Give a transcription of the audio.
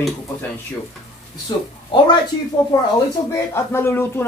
Ko po sa soup. Alright, see you for a little bit at naluluto.